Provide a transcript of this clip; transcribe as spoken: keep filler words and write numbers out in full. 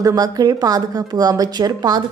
பொதுமக்கள் பாதுகாப்பு அமைச்சர்.